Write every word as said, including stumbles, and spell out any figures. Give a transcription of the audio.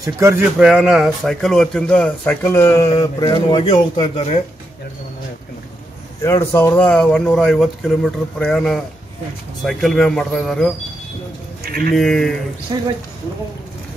ಶಿಖರ್ಜಿ ಪ್ರಯಾಣ ಸೈಕಲ್ ವತಿಯಿಂದ ಸೈಕಲ್ ಪ್ರಯಾಣವಾಗಿ ಹೋಗ್ತಾ ಇದ್ದಾರೆ. ಎರಡು ಸಾವಿರದ ಒಂದೂರ ಐವತ್ತು ಕಿಲೋಮೀಟರ್ ಪ್ರಯಾಣ ಸೈಕಲ್ ಮ್ಯಾಗ ಮಾಡ್ತಾ ಇದ್ದಾರೆ. ಇಲ್ಲಿ.